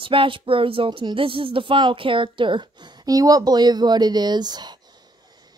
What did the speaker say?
Smash Bros. Ultimate. This is the final character, and you won't believe what it is.